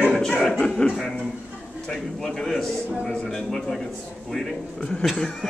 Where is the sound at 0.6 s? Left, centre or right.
Centre.